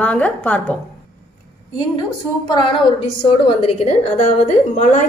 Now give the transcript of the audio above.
வாங்க பார்ப்போம். இன்றும் சூப்பரான ஒரு டிஷ்ஷோடு வந்திருக்கிறேன். அதாவது மலாய்.